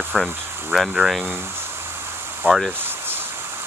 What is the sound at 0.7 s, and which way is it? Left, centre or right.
Speech, centre.